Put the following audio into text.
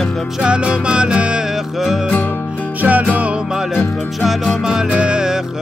Shalom Aleichem, Shalom Aleichem, Shalom Aleichem.